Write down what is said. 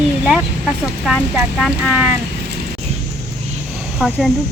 และประสบการณ์จากการอ่าน ขอเชิญทุก